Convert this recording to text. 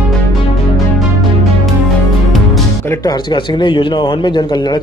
Collector Harshika Singh ने योजना भवन में जन कल्याण।